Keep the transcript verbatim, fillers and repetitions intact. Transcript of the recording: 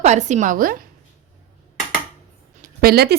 அரிசி மாவு. இப்போ எல்லாத்தையும்.